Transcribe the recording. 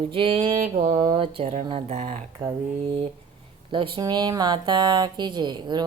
तुझे गो चरण दाखवी. लक्ष्मी माता की जय. गुरु.